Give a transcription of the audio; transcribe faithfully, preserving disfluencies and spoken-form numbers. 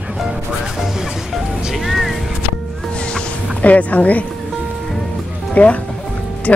Are you guys hungry? Yeah?